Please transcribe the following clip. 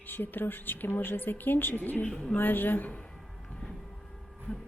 Ще трошечки може закінчити. Майже.